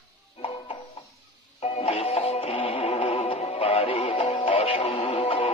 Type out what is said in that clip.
বিস্তীর্ণ পারে অসংখ্য।